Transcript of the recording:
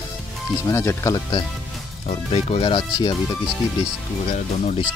इसमें ना झटका लगता है। और ब्रेक वगैरह अच्छी है अभी तक इसकी, डिस्क वगैरह दोनों डिस्क।